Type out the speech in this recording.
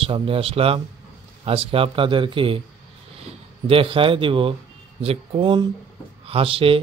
সামনে আসলাম। আজকে আপনাদেরকে দেখায় দিব যে কোন হাঁসে।